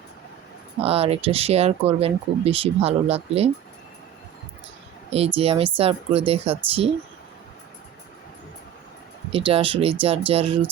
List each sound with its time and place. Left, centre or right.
0.8 s speech: right
5.1 s speech: right
9.3 s speech: centre